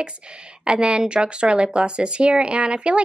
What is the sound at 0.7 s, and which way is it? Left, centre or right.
Speech, right.